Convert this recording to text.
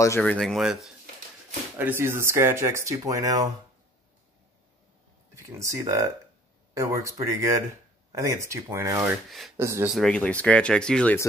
Polish everything with. I just use the ScratchX 2.0. If you can see that, it works pretty good. I think it's 2.0, or this is just the regular ScratchX. Usually it's